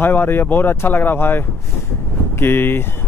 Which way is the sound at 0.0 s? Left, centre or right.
Left.